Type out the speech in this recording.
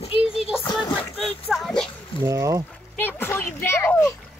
Easy to swim with boots on. No. They pull you back.